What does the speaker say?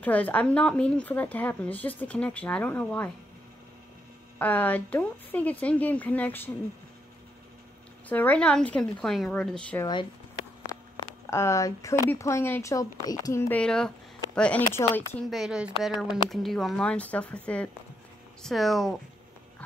Because I'm not meaning for that to happen. It's just the connection. I don't know why. I don't think it's in-game connection. So right now I'm just going to be playing Road to the Show. I could be playing NHL 18 beta, but NHL 18 beta is better when you can do online stuff with it. So